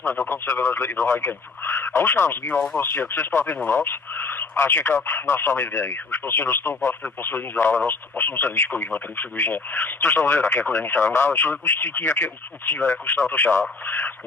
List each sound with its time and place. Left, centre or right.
0.5 s speech: left
12.7 s speech: left